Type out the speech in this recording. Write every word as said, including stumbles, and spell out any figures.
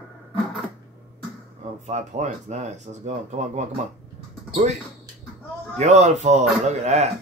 Oh, five points. Nice. Let's go. Come on, come on, come on. Hui. Beautiful. Look at that.